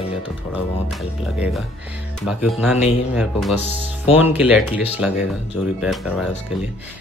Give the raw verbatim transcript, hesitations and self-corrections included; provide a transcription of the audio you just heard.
तो थोड़ा बहुत हेल्प लगेगा, बाकी उतना नहीं है मेरे को, बस फ़ोन के लिए एटलीस्ट लगेगा जो रिपेयर करवाया उसके लिए।